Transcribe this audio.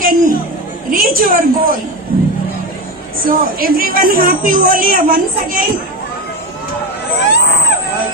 Can reach your goal. So everyone, happy Holi once again.